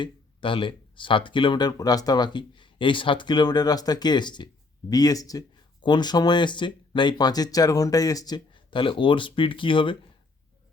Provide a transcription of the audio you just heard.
তাহলে 7 কিলোমিটার রাস্তা বাকি। এই 7 কিলোমিটার রাস্তা কে এসছে? বি এসছে। কোন সময় এসছে? না এই 5-এর 4 ঘন্টায় এসছে। তাহলে ওর স্পিড কী হবে?